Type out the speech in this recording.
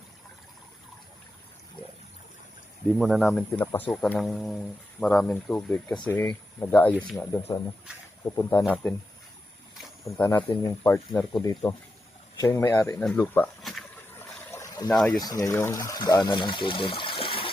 Yan. Di muna namin pinapasukan ng maraming tubig kasi nag-aayos nga doon sa ano. Pupunta natin. Punta natin yung partner ko dito. Siya yung may-ari ng lupa. Inaayos niya yung daanan ng tubig.